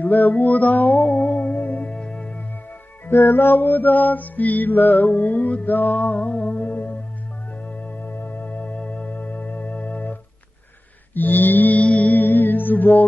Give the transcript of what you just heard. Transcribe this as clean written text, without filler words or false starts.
Lăudat, pe lăudat fi lăudat. Izvor.